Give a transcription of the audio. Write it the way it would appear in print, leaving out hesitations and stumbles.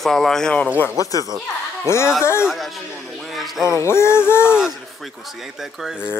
All out here on a what? What's this? A Wednesday? I got you on a Wednesday. On a Wednesday? Positive frequency. Ain't that crazy?